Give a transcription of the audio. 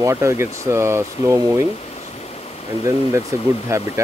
Water gets slow moving, and then that's a good habitat.